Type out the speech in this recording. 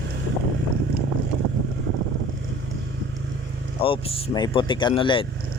Oops, may putikan ulit.